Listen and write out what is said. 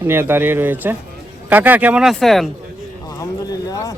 নিয়ে দাঁড়িয়ে রয়েছে। কাকা কেমন আছেন? আলহামদুলিল্লাহ।